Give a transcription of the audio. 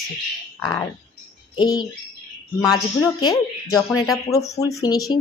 আর এই মাছগুলোকে যখন এটা পুরো ফুল ফিনিশিং।